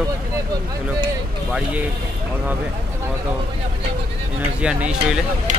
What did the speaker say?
চলো বাড়ি গিয়ে কথা হবে, অত এনার্জি আর নেই শরীরে।